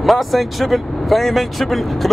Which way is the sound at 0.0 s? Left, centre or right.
Centre.